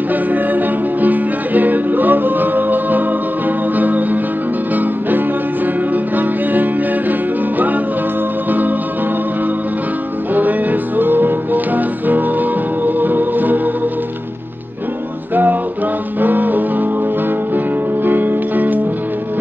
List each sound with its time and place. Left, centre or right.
1.0 s music: right
6.1 s music: right
10.3 s music: right
16.2 s music: right
18.0 s music: right